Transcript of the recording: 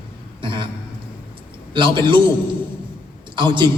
นะฮะ เราเป็นลูก เอาจริง